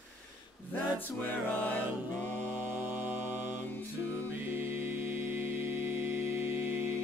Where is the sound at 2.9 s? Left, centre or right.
Right.